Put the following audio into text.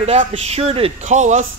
It out, be sure to call us.